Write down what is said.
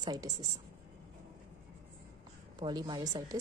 Polymyositis.